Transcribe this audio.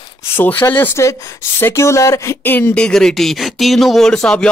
Socialistic, secular, integrity, तीनों words आप।